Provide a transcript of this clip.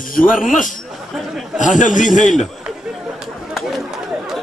Zwar nnes, ha tamdint aynna.